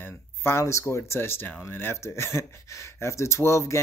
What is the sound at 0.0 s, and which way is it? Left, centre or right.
Speech, left.